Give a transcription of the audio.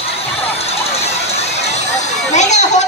每一个活。